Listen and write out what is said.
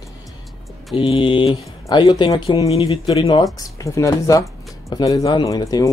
E aí eu tenho aqui um mini Victorinox para finalizar. Para finalizar não, ainda tenho